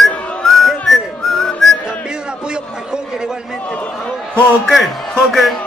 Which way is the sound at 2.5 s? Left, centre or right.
Centre.